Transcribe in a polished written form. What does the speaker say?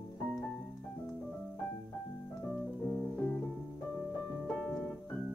(no speech)